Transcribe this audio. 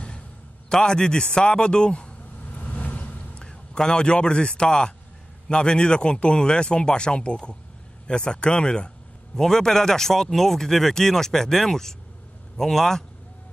Tarde de sábado, o canal de obras está na Avenida Contorno Leste. Vamos baixar um pouco essa câmera. Vamos ver o pedaço de asfalto novo que teve aqui, nós perdemos. Vamos lá.